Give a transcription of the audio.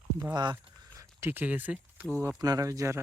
বা টিকে গেছে। তো আপনারা যারা